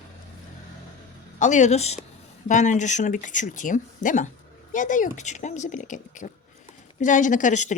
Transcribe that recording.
Alıyoruz. Ben önce şunu bir küçülteyim, değil mi? Ya da yok, küçültmemize bile gerek yok. Güzelce karıştırıyoruz.